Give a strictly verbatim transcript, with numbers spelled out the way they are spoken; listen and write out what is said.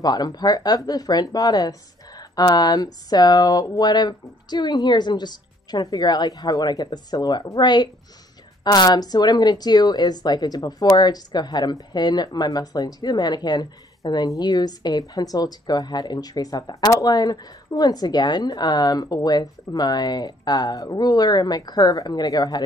Bottom part of the front bodice. Um, so what I'm doing here is I'm just trying to figure out like how I wanna get the silhouette right. Um, so what I'm gonna do is, like I did before, just go ahead and pin my muslin to the mannequin and then use a pencil to go ahead and trace out the outline. Once again, um, with my, uh, ruler and my curve, I'm gonna go ahead